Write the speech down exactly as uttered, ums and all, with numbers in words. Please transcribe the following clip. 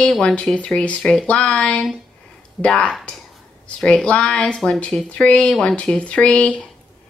One, two, three, straight line, dot, straight lines, one, two, three, one, two, three.